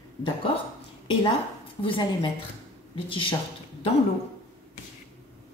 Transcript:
D'accord? Et là, vous allez mettre le t-shirt dans l'eau.